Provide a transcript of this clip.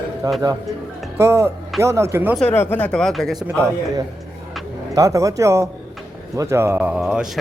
자, 자. 여는 경로소라 그냥 들어가도 되겠습니다. 아, 예. 다 들어갔죠? 보자.